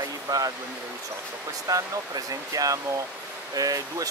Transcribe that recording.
IBA 2018. Quest'anno presentiamo due